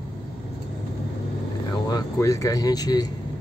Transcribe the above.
É uma coisa que a gente